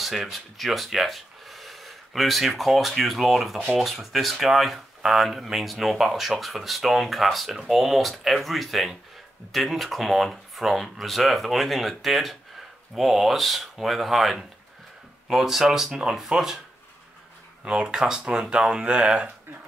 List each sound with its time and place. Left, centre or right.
0.0 s speech: centre
17.6 s speech: centre